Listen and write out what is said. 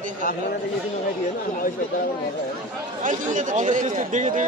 8 महिना त यति नखाइदिएन, अनि ऐसा बराबर। त्यस्तो देखे।